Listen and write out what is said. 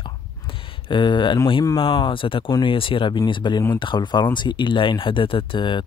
المهمة ستكون يسيرة بالنسبة للمنتخب الفرنسي إلا إن حدثت.